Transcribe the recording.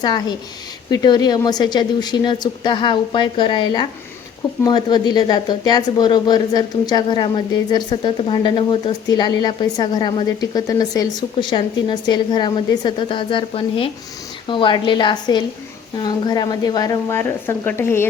आहे. पिठोरी अमावस्येच्या दिवशी न चुकता हा उपाय करायला खूप महत्त्व दिलं जातं. त्याचबरोबर जर तुमच्या घरामध्ये जर सतत भांडणं होत असतील, आलेला पैसा घरामध्ये टिकत नसेल, सुख शांती नसेल, घरामध्ये सतत आजारपण हे वाढलेलं असेल, घरामध्ये वारंवार संकट हे.